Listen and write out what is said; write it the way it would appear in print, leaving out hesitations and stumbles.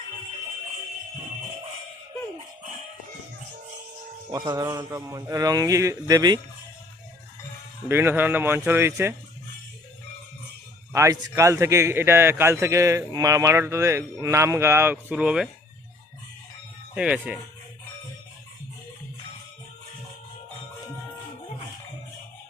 অসাধারণ একটা মঞ্চ। রঙ্গি দেবী, বিভিন্ন ধরনের মঞ্চ রয়েছে। আজ কাল থেকে এটা, কাল থেকে মারোটাতে নাম গাওয়া শুরু হবে, ঠিক আছে।